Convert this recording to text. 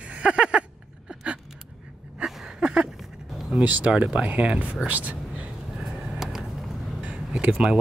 Let me start it by hand first. I give my